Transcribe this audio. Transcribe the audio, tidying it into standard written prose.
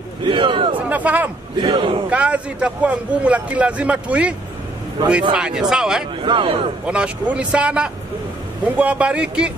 Ndio. Si mnafahamu? Ndio. Kazi itakuwa ngumu, lakini lazima tuifanye. Sawa eh? Sawa. Wanawashukuruni sana. Mungu awabariki.